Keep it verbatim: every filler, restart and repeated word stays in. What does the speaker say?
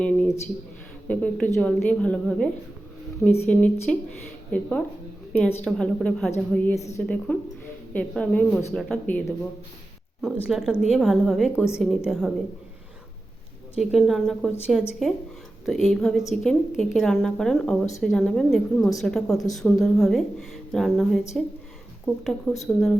নিয়েছি। এরপর একটু জল দিয়ে ভালোভাবে মিশিয়ে নিচ্ছি। এরপর পেঁয়াজটা ভালো করে ভাজা হয়ে এসেছে দেখুন। এরপর আমি ওই মশলাটা দিয়ে দেবো। মশলাটা দিয়ে ভালোভাবে কষিয়ে নিতে হবে। চিকেন রান্না করছি আজকে, তো এইভাবে চিকেন কে কে রান্না করেন অবশ্যই জানাবেন। দেখুন মশলাটা কত সুন্দরভাবে রান্না হয়েছে, কুকটা খুব সুন্দর।